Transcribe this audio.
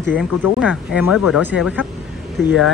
Chị em cô chú nè, em mới vừa đổi xe với khách thì.